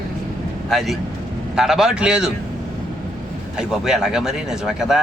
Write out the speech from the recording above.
అది తడబాటు లేదు. అయ్యి బాబు ఎలాగా మరి, నిజమే కదా.